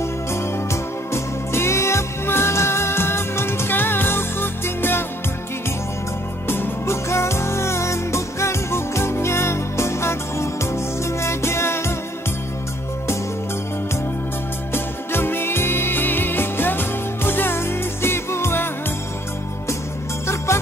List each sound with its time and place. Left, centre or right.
0.0 s music: left
6.4 s music: left
14.7 s music: left